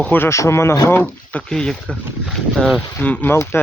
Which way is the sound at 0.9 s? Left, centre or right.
Left.